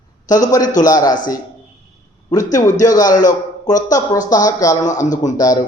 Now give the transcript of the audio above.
తదుపరి తులారాశి. వృత్తి ఉద్యోగాలలో కొత్త ప్రోత్సాహకాలను అందుకుంటారు.